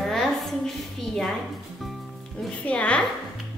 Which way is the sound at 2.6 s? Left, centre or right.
Centre.